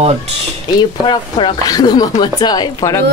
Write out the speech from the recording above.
यो फरक फरक खालको मोमो छ है, फरक।